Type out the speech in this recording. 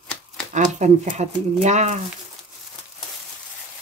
عارفه ان في حد يقول يا.